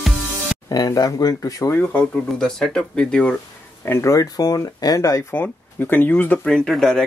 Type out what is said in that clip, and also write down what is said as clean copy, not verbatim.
And I'm going to show you how to do the setup with your Android phone and iPhone. You can use the printer directly.